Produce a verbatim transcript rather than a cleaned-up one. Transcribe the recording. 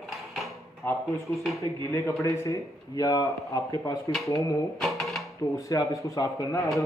आपको इसको सिर्फ एक गीले कपड़े से या आपके पास कोई फोम हो तो उससे आप इसको साफ़ करना। अगर।